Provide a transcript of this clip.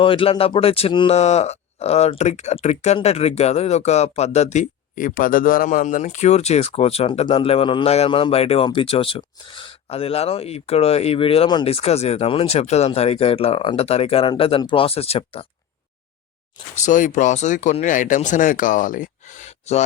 ఇట్లాంటప్పుడు చిన్న ట్రిక్ అంటే ట్రిక్ కాదు, ఇది ఒక పద్ధతి. ఈ పద్ధతి ద్వారా మనం దాన్ని క్యూర్ చేసుకోవచ్చు. అంటే దాంట్లో ఏమైనా ఉన్నా కానీ మనం బయటకు పంపించవచ్చు. అది ఎలానో ఇక్కడ ఈ వీడియోలో మనం డిస్కస్ చేద్దాము. నేను చెప్తా దాని తరీకా ఎట్లా అంటే, తరీకా అంటే దాని ప్రాసెస్ చెప్తా. సో ఈ ప్రాసెస్ కొన్ని ఐటమ్స్ అనేవి కావాలి. సో.